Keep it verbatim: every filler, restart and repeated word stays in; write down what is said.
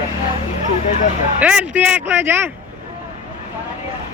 এ তুই একলা যা।